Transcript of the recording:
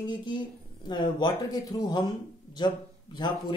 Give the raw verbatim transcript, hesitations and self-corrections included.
कि वाटर के थ्रू हम जब यहाँ पूरे।